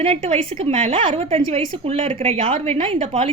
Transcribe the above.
18 வயசுக்கு மேலே 65 வயசுக்குள்ளே இருக்கிற யார் வேணால் இந்த பாலிசி.